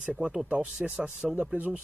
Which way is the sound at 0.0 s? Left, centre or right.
Centre.